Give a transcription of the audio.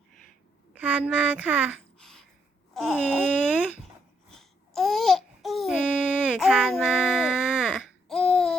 คานมาค่ะ เอ๊ เอ๊คานมา